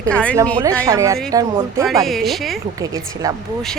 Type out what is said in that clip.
পেরেছিলাম বলে 8:30টার মধ্যে বাড়িতে ঢুকে গেছিলাম। বসে।